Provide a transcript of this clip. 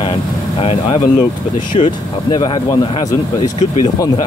And I haven't looked, but there should. I've never had one that hasn't, but this could be the one that